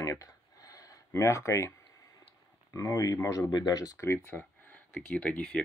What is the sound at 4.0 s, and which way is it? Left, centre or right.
Speech, left.